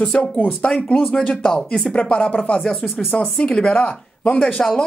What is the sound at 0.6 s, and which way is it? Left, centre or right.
Speech, left.